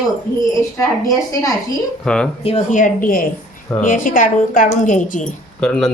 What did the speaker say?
ही extra हड्डी असते ना अशी, ही बघ, ही हड्डी आहे, ही अशी काढून घ्यायची. कारण.